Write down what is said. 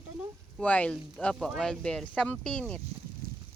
Ano? Wild. Opo, wild berry. Sampinit.